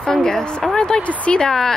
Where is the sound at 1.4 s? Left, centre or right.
Centre.